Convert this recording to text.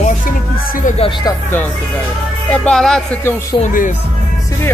Você não precisa gastar tanto, velho. É barato você ter um som desse. Se liga.